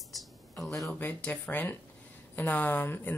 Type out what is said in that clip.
A little bit different. And in